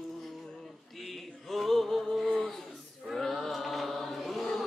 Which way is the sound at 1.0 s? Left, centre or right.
Centre.